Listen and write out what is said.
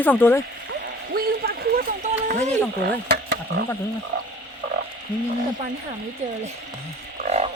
สองตัวเลย วิ่งปลาคูสองตัวเลย ไม่นี่สองตัวเลยอ่ะตัวนู้นก่อนตัวนู้นก่อนนี่นี่ แต่ปันหาไม่เจอเลย